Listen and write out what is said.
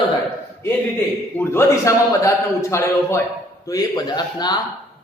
થાય. એ જ રીતે ઉર્ધ્વ દિશામાં પદાર્થને ઉછાળેલો હોય તો એ પદાર્થના